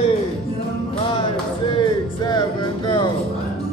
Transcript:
5, 6, 7, go.